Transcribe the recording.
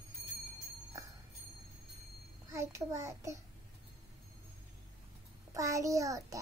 भाई के बाद पारी होता।